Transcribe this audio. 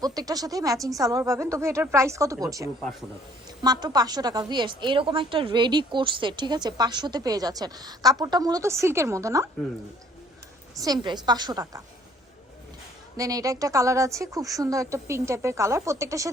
প্রত্যেকটার সাথে ম্যাচিং সালোয়ার পাবেন। তবে এটার প্রাইস কত পড়ছে? 500 টাকা। মাত্র 500 টাকা ভিউয়ার্স। এরকম একটা ready coat set, ঠিক আছে, 500-তে পেয়ে যাচ্ছেন। কাপড়টা মূলত সিল্কের মধ্যে না? হুম। সেম প্রাইস 500 টাকা। দেন এটা একটা কালার আছে, খুব সুন্দর একটা পিঙ্ক টাইপের কালার। প্রত্যেকটার সাথে।